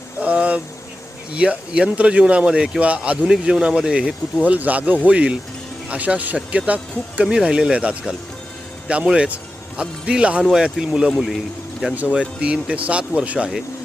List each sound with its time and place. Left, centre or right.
0.2 s speech: centre
3.2 s speech: centre
11.1 s speech: centre
11.9 s speech: centre